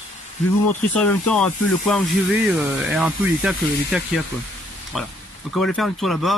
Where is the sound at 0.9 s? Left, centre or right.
Centre.